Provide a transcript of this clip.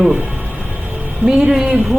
మీరు ఈ